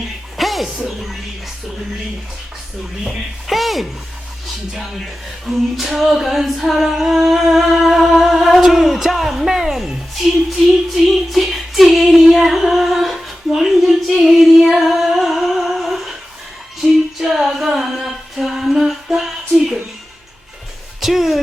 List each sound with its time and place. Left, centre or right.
0.3 s music: centre
3.0 s a capella: centre
5.5 s a capella: centre
6.7 s humming: centre
10.9 s female singing: centre
19.0 s a sound: centre
21.0 s speech: centre